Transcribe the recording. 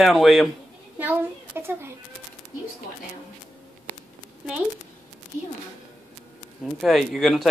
Down, William. No, it's okay. You squat down. Me? Yeah. Okay, you're going to take.